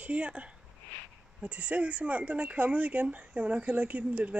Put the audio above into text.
Her. Og det ser ud, som om den er kommet igen. Jeg må nok hellere give den lidt vand.